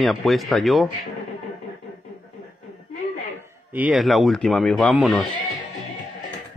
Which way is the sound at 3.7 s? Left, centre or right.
Centre.